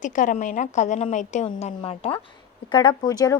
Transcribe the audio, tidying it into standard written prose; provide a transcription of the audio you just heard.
ఆసక్తికరమైన కథనం అయితే ఉందన్నమాట. ఇక్కడ పూజలు.